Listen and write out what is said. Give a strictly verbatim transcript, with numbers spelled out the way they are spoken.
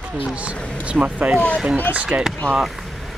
Because it's my favourite thing at the skate park.